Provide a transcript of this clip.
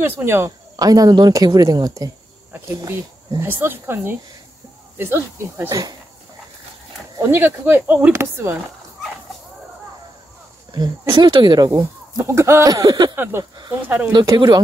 소녀. 아니, 나는 너는 개구리 된 것 같아. 아, 개구리. 다시 써줄까, 언니? 네, 써줄게, 다시. 언니가 그거에, 우리 보스만. 응. 충격적이더라고. 뭐가? 너무 잘 어울려. 너 개구리 왕.